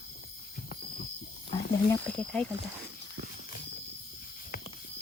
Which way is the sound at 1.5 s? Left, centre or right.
Centre.